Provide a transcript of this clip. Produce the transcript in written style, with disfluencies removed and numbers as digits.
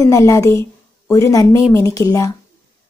നിന്നല്ലാതെ ഒരു നന്മയും എനിക്കില്ല.